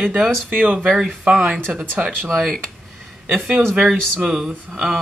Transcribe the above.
It does feel very fine to the touch. Like, it feels very smooth.